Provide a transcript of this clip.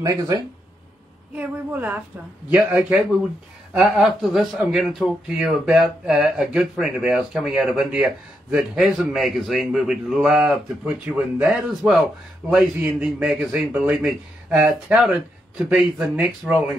Magazine? Yeah, we will after. Yeah, okay. We would. After this, I'm going to talk to you about a good friend of ours coming out of India that has a magazine. We would love to put you in that as well. Lazy Indie Magazine, believe me, touted to be the next Rolling